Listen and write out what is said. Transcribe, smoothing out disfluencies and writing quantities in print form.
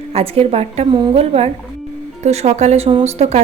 আজকের বারটা মঙ্গলবার, তো সকালে সমস্ত কাজ।